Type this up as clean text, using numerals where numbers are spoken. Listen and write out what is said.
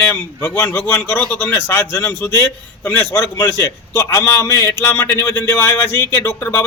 ભગવાન ભગવાન કરો તો તમને 7 જન્મ સુધી તમને સ્વર્ગ મળશે. તો આમાં અમે એટલા માટે નિવેદન દેવા આવ્યા છીએ કે ડૉક્ટર બાબા.